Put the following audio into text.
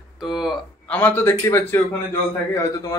তো আমার তো দেখতেই পাচ্ছি ওখানে জল থাকে, হয়তো তোমার।